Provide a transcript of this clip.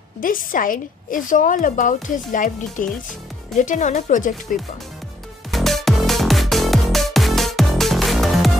This side is all about his life details written on a project paper.